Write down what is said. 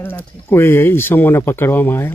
નથી. કોઈ ઈસમોને પકડવામાં આવ્યા?